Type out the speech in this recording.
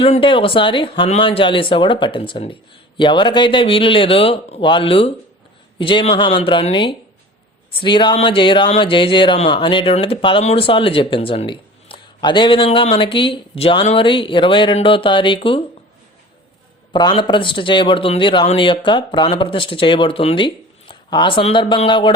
వీలుంటే ఒకసారి హనుమాన్ చాలీసా కూడా పఠించండి. ఎవరికైతే వీలు లేదో వాళ్ళు విజయ మహామంత్రాన్ని శ్రీరామ జయరామ జయ జయరామ అనేటువంటిది 13 సార్లు జపించండి. అదేవిధంగా మనకి జనవరి 22వ తారీఖు ప్రాణప్రతిష్ఠ చేయబడుతుంది, రాముని యొక్క ప్రాణప్రతిష్ఠ చేయబడుతుంది. ఆ సందర్భంగా కూడా.